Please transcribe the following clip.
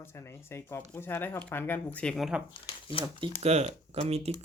ชาไหนใส่กรอบบูชาได้ครับผ่านการปลุกเสกหมดครับนี่ครับติ๊กเกอร์ก็มีติ๊ก